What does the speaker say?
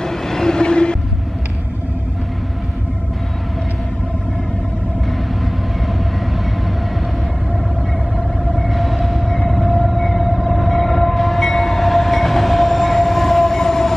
(no speech)